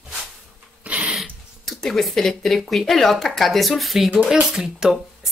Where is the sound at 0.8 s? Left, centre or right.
Right.